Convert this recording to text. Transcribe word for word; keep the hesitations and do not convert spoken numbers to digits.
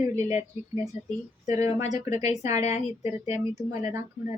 ठेवलेल्या आहेत विकण्यासाठी. तर माझ्याकडं काही साड्या आहेत, तर त्या मी तुम्हाला दाखवणार.